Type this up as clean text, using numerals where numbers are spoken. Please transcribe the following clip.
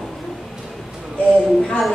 Maxaa.